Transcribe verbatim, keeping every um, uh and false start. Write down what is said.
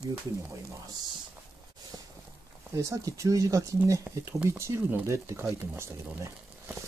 いうふうに思います。えー、さっき注意書きにね、飛び散るのでって書いてましたけどね。